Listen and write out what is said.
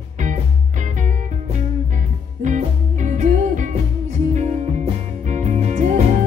The way you do the things you do.